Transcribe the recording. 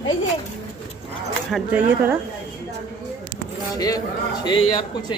हट जाइए थोड़ा। 6 आपको चाहिए।